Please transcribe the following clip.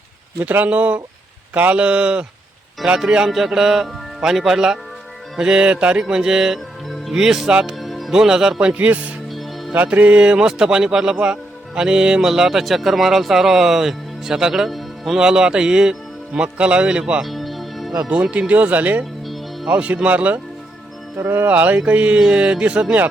मित्रांनो, काल रात्री आमच्याकडं पाणी पडला. म्हणजे तारीख म्हणजे 20/7/2025. रात्री मस्त पाणी पडलं पहा. आणि म्हणलं आता चक्कर मारायला चारो शेताकडं, म्हणून आलो. आता ही मक्का लावेली पहा. आता 2-3 दिवस झाले औषध मारलं, तर आळाई काही दिसत नाही.